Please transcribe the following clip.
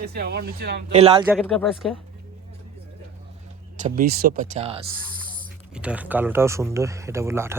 এই লাল জ্যাকেট কা প্রাইস কে? 2650। এটা কালোটাও সুন্দর, এটা বললো।